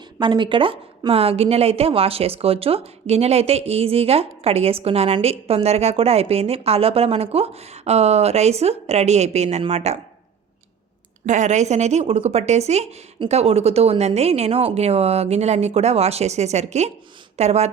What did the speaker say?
మనం ఇక్కడ గిన్నెలు అయితే వాష్ చేసుకోవచ్చు. గిన్నెలు అయితే ఈజీగా కడిగేసుకున్నానండి, తొందరగా కూడా అయిపోయింది. ఆ లోపల మనకు రైస్ రెడీ అయిపోయింది అనమాట. రైస్ అనేది ఉడుకు పట్టేసి ఇంకా ఉడుకుతూ ఉందండి. నేను గిన్నెలన్నీ కూడా వాష్ చేసేసరికి. తర్వాత.